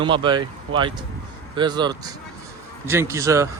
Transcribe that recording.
Numa Bay White Resort. Dzięki, że